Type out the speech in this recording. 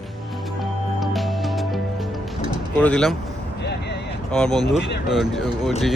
করে দিলাম আমার বন্ধুর, ও যে।